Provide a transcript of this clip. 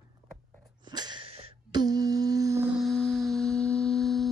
Boo.